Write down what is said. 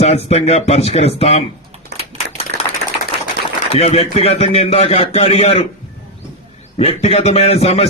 శాశ్వతంగా పరిష్కరిస్తాం. ఇక వ్యక్తిగతంగా ఇందాక అక్క అడిగారు, వ్యక్తిగతమైన సమస్య.